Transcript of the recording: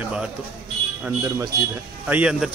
बाहर तो अंदर मस्जिद है, आइए अंदर।